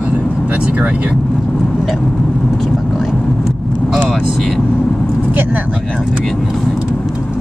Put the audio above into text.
Do I take it right here? No. Keep on going. Oh, I see it. Get in that lane, though. I could get in that lane.